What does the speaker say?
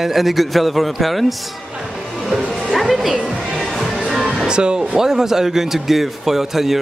And any good value from your parents? Everything. So, what advice are you going to give for your 10-year